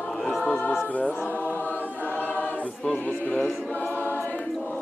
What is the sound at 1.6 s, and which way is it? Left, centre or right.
Choir, left.